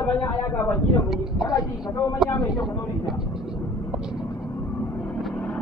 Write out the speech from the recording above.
Manya a yaga baki da mun yi. Kana ji, ka kawo manya mai kyau ka daure ita.